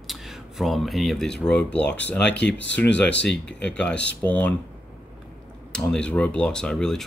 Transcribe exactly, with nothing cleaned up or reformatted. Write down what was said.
from any of these roadblocks. And I keep, as soon as I see a guy spawn on these roadblocks, I really try.